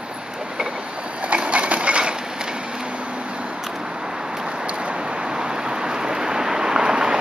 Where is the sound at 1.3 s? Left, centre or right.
Right.